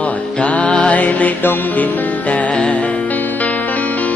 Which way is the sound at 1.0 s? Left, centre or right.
Left.